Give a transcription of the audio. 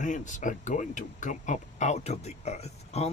Giants are going to come up out of the earth on.